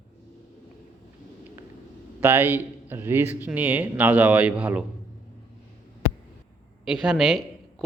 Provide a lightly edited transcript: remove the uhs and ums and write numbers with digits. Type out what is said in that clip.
তাই রিস্ক নিয়ে না যাওয়াই ভালো। এখানে।